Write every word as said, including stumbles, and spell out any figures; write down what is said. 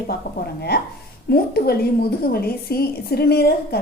பார்க்க போகிறோங்க. மூட்டு வலி, முதுகு வலி, சி சிறுநீரக.